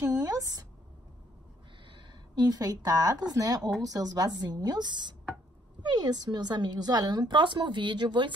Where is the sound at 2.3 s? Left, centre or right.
Right.